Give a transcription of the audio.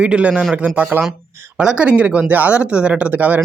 வீடியோவில் என்ன நடக்குதுன்னு பார்க்கலாம். வழக்கறிஞருக்கு வந்து ஆதாரத்தை திரட்டுறதுக்காக.